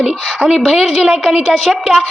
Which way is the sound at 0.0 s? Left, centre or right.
Centre.